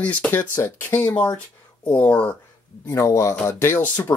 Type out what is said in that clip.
These kits at Kmart or, you know, Dale's Super.